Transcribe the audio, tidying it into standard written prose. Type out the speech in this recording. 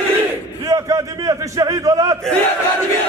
في أكاديمية الشهيد ولات. في أكاديمية.